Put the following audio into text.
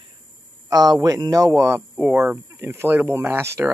With Noah, or Inflatable Master.